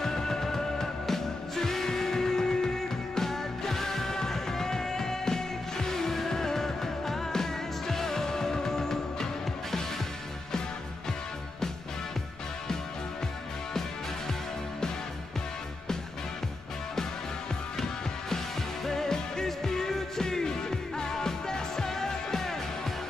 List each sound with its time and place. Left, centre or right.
0.0 s music: centre
3.2 s music: centre
18.9 s music: centre